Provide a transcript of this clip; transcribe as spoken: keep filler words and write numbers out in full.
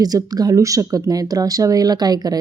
भिजत घालू शकत नाही, तर अशा वेळेला काय करायचं?